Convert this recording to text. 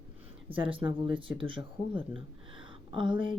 Зараз на вулиці дуже холодно, але